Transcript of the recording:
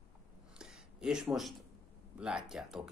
És most látjátok.